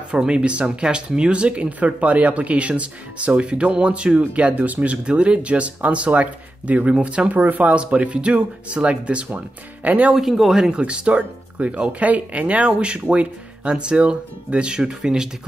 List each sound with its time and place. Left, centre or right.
0.1 s speech: centre
10.1 s speech: centre
10.8 s speech: right